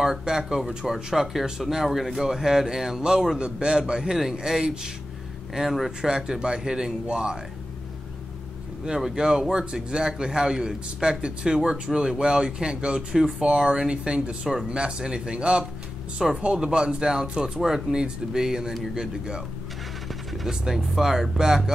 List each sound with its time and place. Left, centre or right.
0.0 s a man's voice: centre
8.8 s a man's voice: centre
16.2 s speech: centre
16.5 s a man's voice: right
17.6 s speech: centre
20.4 s speech: centre